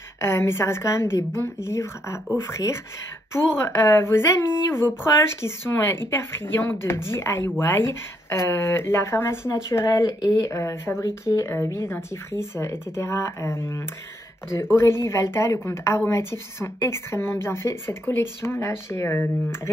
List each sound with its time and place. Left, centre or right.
0.2 s speech: left